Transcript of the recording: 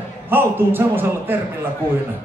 Haltuun semmoisella termillä kuin